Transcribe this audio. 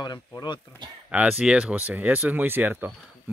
Abren por otro. Así es, José, eso es muy cierto.